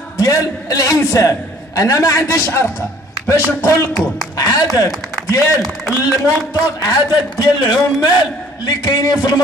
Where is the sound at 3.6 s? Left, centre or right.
Left.